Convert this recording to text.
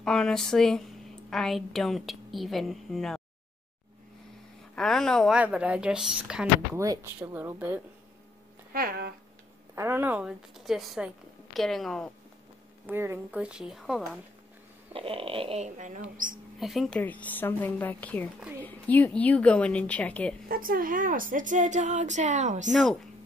Honestly, I don't even know. I don't know why, but I just kind of glitched a little bit. How? I don't know. It's just like getting all weird and glitchy. Hold on. I ate my nose. I think there's something back here. You go in and check it. That's a house. That's a dog's house. No.